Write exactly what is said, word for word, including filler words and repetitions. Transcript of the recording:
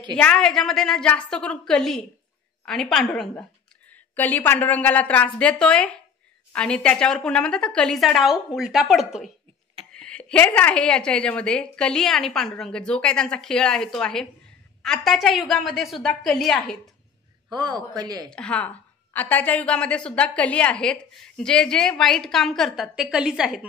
या ह्याच्यामध्ये ना जास्त करून कली आणि पांडुरंग, कली पांडुरंगाला त्रास देतोय आणि त्याच्यावर पुन्हा म्हणतात ना, कलीचा डाव उलटा पडतोय. हेच आहे याच्या ह्याच्यामध्ये कली आणि पांडुरंग, जो काही त्यांचा खेळ आहे तो आहे. आताच्या युगामध्ये सुद्धा कली आहेत. हो, कली आहे. हा, आताच्या युगामध्ये सुद्धा कली आहेत. जे जे वाईट काम करतात ते कलीच आहेत.